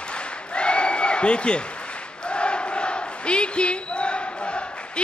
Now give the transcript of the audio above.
Peki. İyi ki.